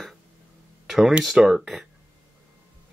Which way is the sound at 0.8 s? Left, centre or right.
Centre.